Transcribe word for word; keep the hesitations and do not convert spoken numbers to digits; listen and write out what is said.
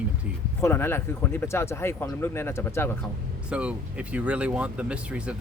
Kingdom to you. คนเหล่านั้นแหละคือคนที่พระเจ้าจะให้ความล้ำลึกในอาณาจักรพระเจ้ากับเขา So if you really want the mysteries of